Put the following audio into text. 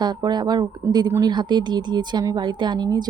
তারপরে আবার দিদিমণির হাতেই দিয়ে দিয়েছি, আমি বাড়িতে আনিনি।